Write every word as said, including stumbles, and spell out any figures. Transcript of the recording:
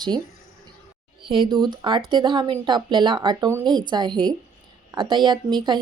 हे दूध आठ ते दहा मिनटं आपल्याला आटवून घ्यायचं आहे. आता यात मी काही.